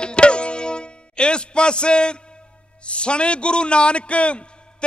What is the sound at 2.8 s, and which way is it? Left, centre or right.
A man's voice, left.